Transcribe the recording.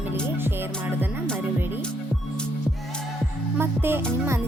ಫ್ಯಾಮಿಲಿಗೆ ಶೇರ್ ಮಾಡೋದನ್ನು ಮರಿಬೇಡಿ. ಮತ್ತು ನಿಮ್ಮ.